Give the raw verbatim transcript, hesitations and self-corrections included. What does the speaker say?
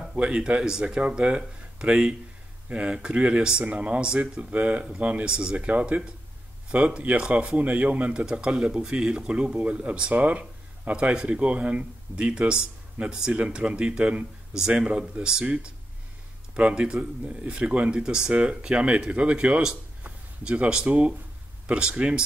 Wa ita'i zakat, dhe prej kryerjes së namazit dhe dhënies së zekatit. Thot: "Yakhafuna yawman tataqallabu fihi al-qulubu wal absar", ata i frigohen ditës në të cilën tronditen zemrat dhe sytë, pra ditë, i frigohen ditës së Kiametit. Edhe kjo është gjithashtu përshkrim.